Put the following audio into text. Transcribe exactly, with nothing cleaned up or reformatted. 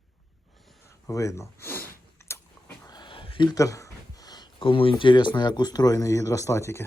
Видно. Фільтр. Кому интересно, як устроєні гідростатики.